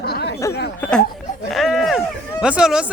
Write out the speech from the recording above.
વસૂલ વસૂલ.